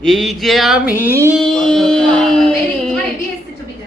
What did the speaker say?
এই যে আমি। তোমার হেভি এসছে ছবিটা।